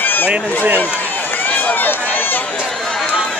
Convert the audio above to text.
Landon's in.